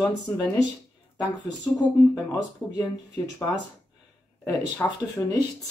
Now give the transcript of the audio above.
Ansonsten, wenn nicht, danke fürs Zugucken, beim Ausprobieren, viel Spaß. Ich hafte für nichts.